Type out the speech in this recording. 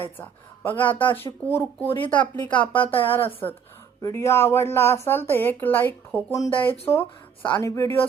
बघा, आता अशी कुरकुरीत आपली कापा तयार असत. व्हिडिओ आवडला असाल तर एक लाईक ठोकून द्यायचो आणि व्हिडिओ.